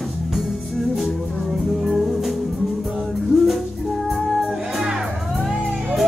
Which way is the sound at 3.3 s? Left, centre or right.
Centre.